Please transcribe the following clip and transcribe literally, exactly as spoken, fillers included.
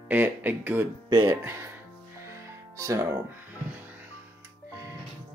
it a good bit. So.